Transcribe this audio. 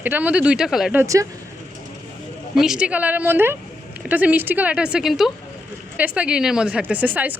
এটার মধ্যে দুইটা কালার, এটা হচ্ছে মিষ্টি কালারের মধ্যে, এটা হচ্ছে মিষ্টি কালার, এটা হচ্ছে কিন্তু পেস্তা গ্রিনের মধ্যে থাকতেছে। সাইজ।